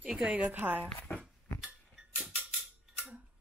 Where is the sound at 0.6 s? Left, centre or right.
Right.